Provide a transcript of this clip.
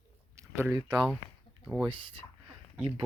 Прилітав. Ось. І.